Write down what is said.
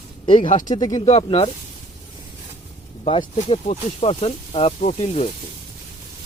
এই ঘাসটিতে কিন্তু আপনার 22 থেকে 25% প্রোটিন রয়েছে।